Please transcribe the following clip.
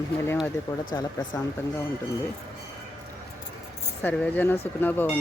నిలయం అది కూడా చాలా ప్రశాంతంగా ఉంటుంది. సర్వేజన సుఖినో భవంతు.